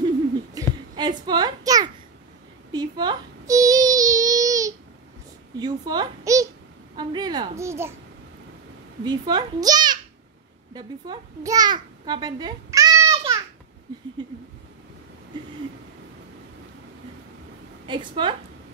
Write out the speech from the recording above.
S for? T for? E. U for? E. Umbrella. D. V for? J. W for? J. Carpenter. X for?